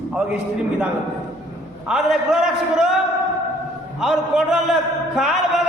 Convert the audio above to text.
ಅವಾಗ ಎಷ್ಟು ನಿಮ್ಗೆ ಇದಾಗುತ್ತೆ. ಆದರೆ ಗೃಹರಕ್ಷಕರು ಅವ್ರು ಕೊಡಲ್ಲ ಕಾಲು ಭಾಗ.